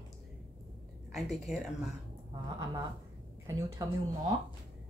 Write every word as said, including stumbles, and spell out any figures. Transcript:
I take care อาม่า อ๋ออาม่า Can you tell me more?